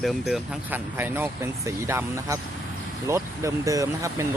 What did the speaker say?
เดิมๆทั้งคันภายนอกเป็นสีดำนะครับ รถเดิมๆนะครับเป็น